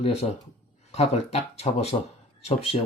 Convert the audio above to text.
그래서 각을 딱 잡아서 접시에.